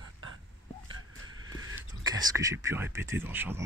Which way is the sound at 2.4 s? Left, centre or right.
Centre.